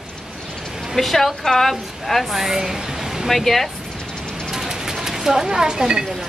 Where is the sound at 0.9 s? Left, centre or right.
Centre.